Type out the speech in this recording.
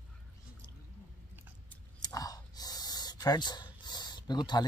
Friends बिल्कुल थाली।